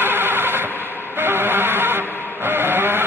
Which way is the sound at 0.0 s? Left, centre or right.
Right.